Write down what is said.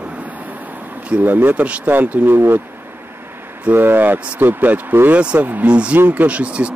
Километр штант у него. Так, 105 ПСов, бензинка, 6.